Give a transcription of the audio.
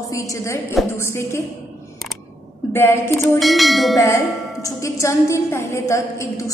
Of each other, एक दूसरे के। बैल की जोड़ी, दो बैल जो कि चंद दिन पहले तक एक दूसरे।